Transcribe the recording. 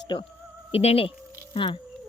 ಇದೆಳೆ. ಹಾಂ.